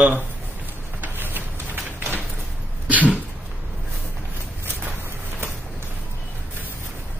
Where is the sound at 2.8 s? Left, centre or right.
Right.